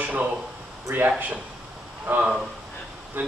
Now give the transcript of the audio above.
Reaction. And